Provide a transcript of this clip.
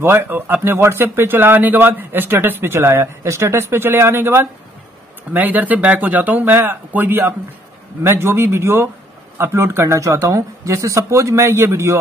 अपने व्हाट्सएप पे चला आने के बाद स्टेटस पे चलाया, स्टेटस पे चले आने के बाद मैं इधर से बैक हो जाता हूं। मैं जो भी वीडियो अपलोड करना चाहता हूं, जैसे सपोज मैं ये वीडियो।